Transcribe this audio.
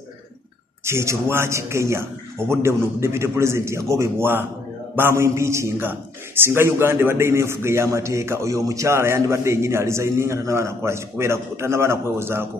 Kyekyo lwaki Kenya obudde buno deputy president yagobebwa, bamuimpeachinga. Singa Uganda ebadde erina enfuga ey'amateeka, oyo omukyala yandibadde yennyini aresigninga, tanaba nakukola kikubeera, tanaba nakwewozaako.